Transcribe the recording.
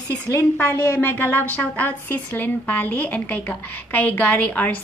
Sis Lynn Pali, mega love shout out Sis Lynn Pali, and kay Gary R.